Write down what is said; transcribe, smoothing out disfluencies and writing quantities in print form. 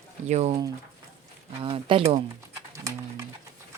yung talong. Yan.